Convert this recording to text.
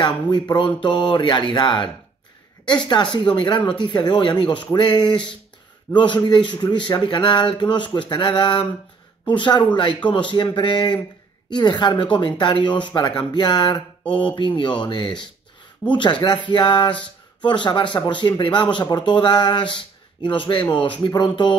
Muy pronto realidad. Esta ha sido mi gran noticia de hoy, amigos culés. No os olvidéis suscribirse a mi canal, que no os cuesta nada, pulsar un like como siempre y dejarme comentarios para cambiar opiniones. Muchas gracias. Forza Barça por siempre, vamos a por todas y nos vemos muy pronto.